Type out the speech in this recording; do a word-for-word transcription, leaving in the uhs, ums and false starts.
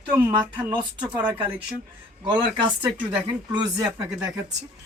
একদম মাথা নষ্ট করা কালেকশন। গলার কাজটা একটু দেখেন, ক্লোজে আপনাকে দেখাচ্ছি।